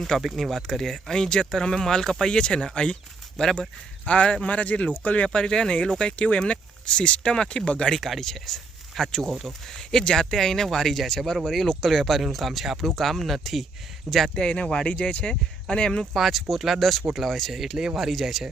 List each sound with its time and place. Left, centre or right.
0.2 s speech: centre
2.3 s speech: left
4.0 s speech: left
5.3 s speech: left
7.9 s speech: centre
9.9 s speech: centre
14.3 s speech: left
16.1 s speech: centre
17.2 s speech: centre
17.7 s speech: right
18.1 s speech: centre